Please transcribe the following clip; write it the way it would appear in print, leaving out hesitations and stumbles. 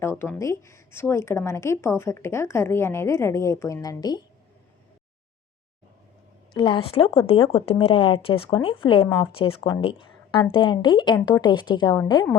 అవుతుంది. సో ఇక్కడ మనకి పర్ఫెక్ట్గా కర్రీ అనేది రెడీ అయిపోయిందండి. లాస్ట్లో కొద్దిగా కొత్తిమీర యాడ్ చేసుకొని ఫ్లేమ్ ఆఫ్ చేసుకోండి. అంతే అండి, ఎంతో టేస్టీగా ఉండే.